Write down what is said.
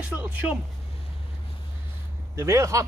This little chum, the real hot.